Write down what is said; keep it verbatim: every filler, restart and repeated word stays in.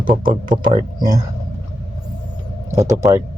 Pagpa-park niya. Auto park.